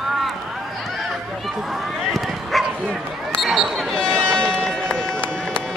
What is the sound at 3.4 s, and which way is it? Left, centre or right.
Speech, centre.